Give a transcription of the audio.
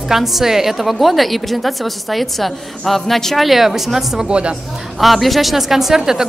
В конце этого года, и презентация его состоится в начале 2018 года. А ближайший у нас концерт – это